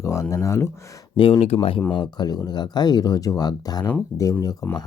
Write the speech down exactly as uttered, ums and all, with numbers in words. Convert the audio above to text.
వందనాలు. దేవునికి మహిమ కలుగును గాక. ఈరోజు వాగ్దానం దేవుని యొక్క మహా.